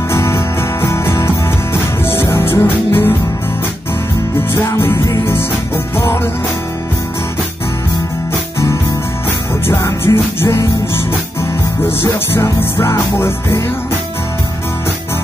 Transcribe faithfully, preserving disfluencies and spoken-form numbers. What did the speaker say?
It's time to me, the time years of boredom. Time to change resistance from within.